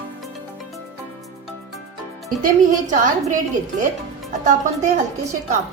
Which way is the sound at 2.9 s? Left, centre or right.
Right.